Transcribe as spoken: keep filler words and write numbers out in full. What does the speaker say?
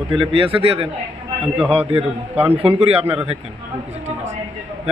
তাহলে পিএসে দিয়ে দেন। আমি তো হ দিয়ে দেবো। তো আমি ফোন করি, আপনারা থাকেন। আমি কিছু ঠিক আছে।